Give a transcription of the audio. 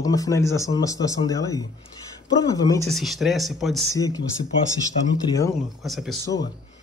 Alguma finalização de uma situação dela aí. Provavelmente esse estresse pode ser que você possa estar num triângulo com essa pessoa.